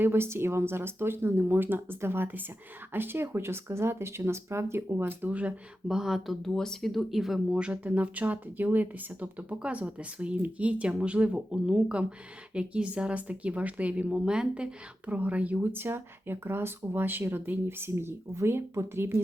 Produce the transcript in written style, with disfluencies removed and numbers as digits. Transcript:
І вам зараз точно не можна здаватися. А ще я хочу сказати, що насправді у вас дуже багато досвіду, і ви можете навчати, ділитися, тобто показувати своїм дітям, можливо, онукам, якісь зараз такі важливі моменти програються якраз у вашій родині, в сім'ї. Ви потрібні.